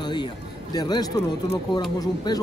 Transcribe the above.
Día. De resto, nosotros no cobramos un peso.